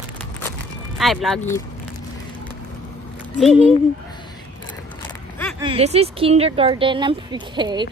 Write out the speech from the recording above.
Hi, Bloggy. This is kindergarten and pre-K.